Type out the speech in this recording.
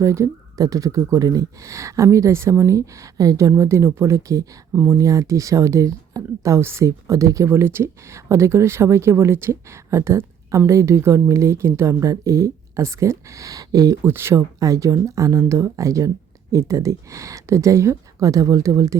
প্রয়োজন ততটুকু করে নিই। আমি রাইসামণি জন্মদিন উপলক্ষে মুনিয়া, তিশা, ওদের তাওসিফ ওদেরকে বলেছি, ওদের করে সবাইকে বলেছি, অর্থাৎ আমরা এই দুই গণ মিলেই কিন্তু আমরা এই আজকের এই উৎসব আয়োজন, আনন্দ আয়োজন ইত্যাদি। তো যাই হোক, কথা বলতে বলতে।